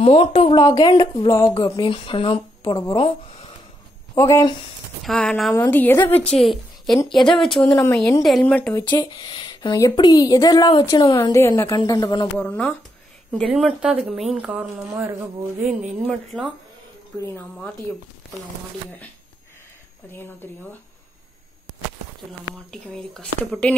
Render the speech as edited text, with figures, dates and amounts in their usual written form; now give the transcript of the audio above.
Moto vlog and vlog அப்படின்னு பண்ண போட போகிறோம். ஓகே, நான் வந்து எதை வச்சு வந்து நம்ம எந்த ஹெல்மெட்டை வச்சு நம்ம எப்படி எதெல்லாம் வச்சு நம்ம வந்து என்ன கண்டென்ட் பண்ண போகிறோம்னா, இந்த ஹெல்மெட் தான் அதுக்கு மெயின் காரணமாக இருக்க போகுது. இந்த ஹெல்மெட்லாம் இப்படி நான் மாட்டிக்குவேன். பார்த்தீங்கன்னா தெரியும். சரி, நான் மாட்டிக்குவேன். இது கஷ்டப்பட்டு.